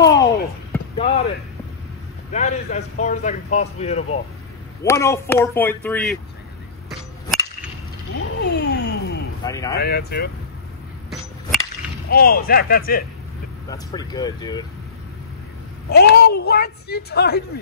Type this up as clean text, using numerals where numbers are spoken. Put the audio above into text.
Oh, got it. That is as hard as I can possibly hit a ball. 104.3. Ooh. 99? 99 2. Oh, Zach, that's it. That's pretty good, dude. Oh, what? You tied me.